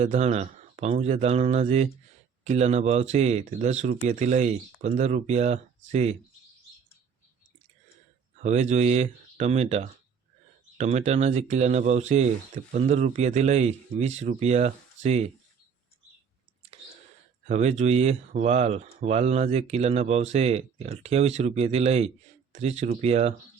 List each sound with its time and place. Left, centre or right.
0.0 s speech: right
8.4 s speech: right
17.4 s speech: right